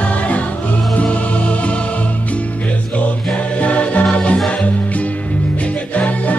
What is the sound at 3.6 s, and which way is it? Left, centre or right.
Music, left.